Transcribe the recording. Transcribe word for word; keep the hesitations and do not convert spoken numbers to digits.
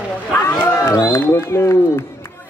राम्रो प्लेस।